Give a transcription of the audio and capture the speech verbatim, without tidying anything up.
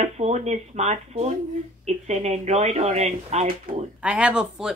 Your phone is smartphone. It's an Android or an iPhone. I have a flip.